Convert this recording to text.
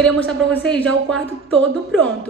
Queria mostrar pra vocês já o quarto todo pronto.